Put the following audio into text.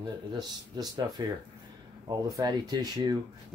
This stuff here, all the fatty tissue.